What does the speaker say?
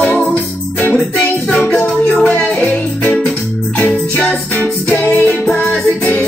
When things don't go your way, just stay positive.